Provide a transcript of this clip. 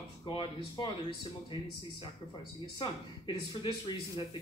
God, his father, is simultaneously sacrificing his son. It is for this reason that the